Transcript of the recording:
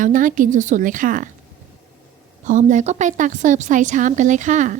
น่ากินสุดๆเลยค่ะ พร้อมแล้วก็ไปตักเสิร์ฟใส่ชามกันเลยค่ะ